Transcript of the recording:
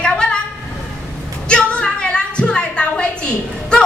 共我人叫你人的人出来投火箭，阁。